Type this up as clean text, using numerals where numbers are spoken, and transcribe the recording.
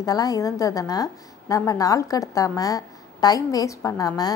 இதெல்லாம் இருந்ததுன்னா நம்ம நாள் கடத்தாமல், டைம் வேஸ்ட் பண்ணாமல்.